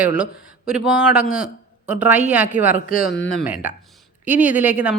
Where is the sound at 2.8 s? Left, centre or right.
Left.